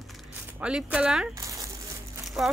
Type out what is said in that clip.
Olive colour.